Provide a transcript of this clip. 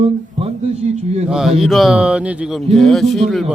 반드시 주의해서 아, 이란이 지금 이제 시위를.